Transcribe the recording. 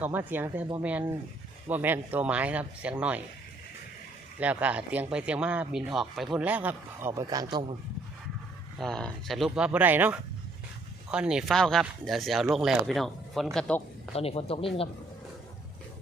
เขามาเถียงแต่บ่แมนตัวไม้ครับ เสียงน้อย แล้วก็เตียงไปเตียงมาบินออกไปพุ่นแล้วครับ ออกไปกลางตรงพุ่น สรุปว่าบ่ได้เนาะ คอนนี่เฝ้าครับเดี๋ยวเสียลงแล้วพี่น้องฝนก็ตกตอนนี้ฝนตกลิ้นครับ